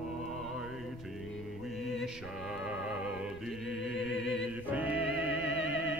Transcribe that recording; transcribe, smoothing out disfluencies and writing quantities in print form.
Fighting we shall defeat.